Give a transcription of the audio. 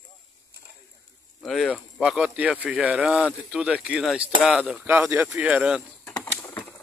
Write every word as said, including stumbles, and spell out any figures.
Aí, ó, pacote de refrigerante, tudo aqui na estrada, carro de refrigerante.